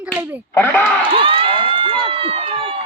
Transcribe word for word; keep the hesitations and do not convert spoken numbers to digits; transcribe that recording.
Paraba!